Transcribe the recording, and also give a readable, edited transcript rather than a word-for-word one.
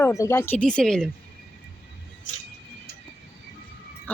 Orada gel kediyi sevelim.